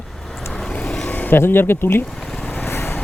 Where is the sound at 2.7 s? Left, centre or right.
Left.